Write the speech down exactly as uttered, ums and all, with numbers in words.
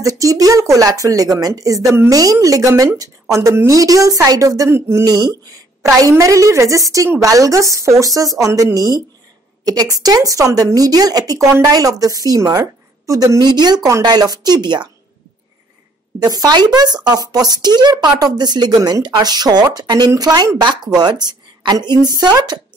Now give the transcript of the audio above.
The tibial collateral ligament is the main ligament on the medial side of the knee, primarily resisting valgus forces on the knee. It extends from the medial epicondyle of the femur to the medial condyle of tibia. The fibers of posterior part of this ligament are short and inclined backwards and insert